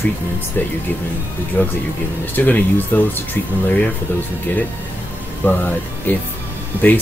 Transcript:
Treatments that you're given, the drugs that you're given, they're still going to use those to treat malaria for those who get it. But if based